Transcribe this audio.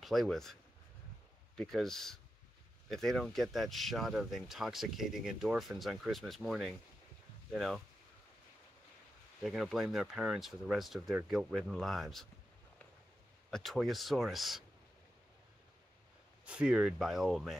Play with. Because if they don't get that shot of intoxicating endorphins on Christmas morning, you know, they're going to blame their parents for the rest of their guilt-ridden lives. A Toyosaurus. Feared by all men.